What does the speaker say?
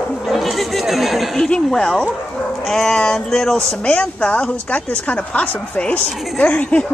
You've been eating well. And little Samantha, who's got this kind of possum face. Very.